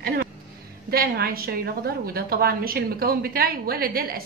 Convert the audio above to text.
أنا معايا الشاي الأخضر، وده طبعا مش المكون بتاعي ولا ده.